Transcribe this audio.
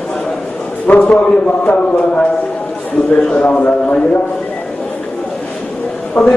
दोस्तों, अब ये मक्ता मुबारक है, मैं पेश कर रहा हूँ।